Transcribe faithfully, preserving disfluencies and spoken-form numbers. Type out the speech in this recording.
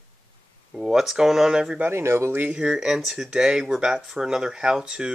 What's going on, everybody? Noble here, and today we're back for another how-to.